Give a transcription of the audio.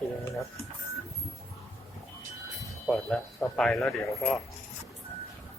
ทีนี้ครับ เปิดแล้วก็ไปแล้วเดี๋ยวก็